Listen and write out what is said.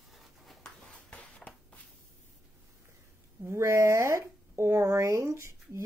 Red, orange,